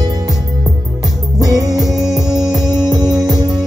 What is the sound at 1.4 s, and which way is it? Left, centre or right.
Music, right.